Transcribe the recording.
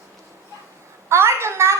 Ardından